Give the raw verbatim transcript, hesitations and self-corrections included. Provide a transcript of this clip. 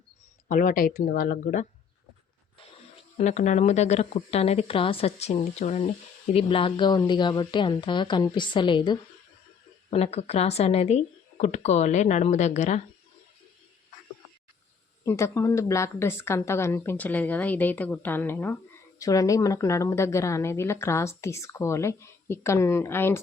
అలవాటు అవుతుంది వాళ్ళకు కూడా. మనకు నడుము దగ్గర కుట్ట అనేది క్రాస్ వచ్చింది చూడండి. ఇది బ్లాక్గా ఉంది కాబట్టి అంతగా కనిపిస్తలేదు. మనకు క్రాస్ అనేది కుట్టుకోవాలి నడుము దగ్గర. ఇంతకుముందు బ్లాక్ డ్రెస్కి అంతగా కనిపించలేదు కదా, ఇదైతే కుట్టాను నేను. చూడండి, మనకు నడుము దగ్గర అనేది ఇలా క్రాస్ తీసుకోవాలి. ఇక్కడ అండ్.